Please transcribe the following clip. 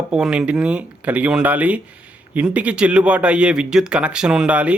ఉన్న ఇంటిని కలిగి ఉండాలి. ఇంటికి చెల్లుబాటు అయ్యే విద్యుత్ కనెక్షన్ ఉండాలి.